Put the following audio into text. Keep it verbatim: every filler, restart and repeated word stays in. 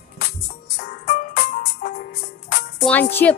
One chip.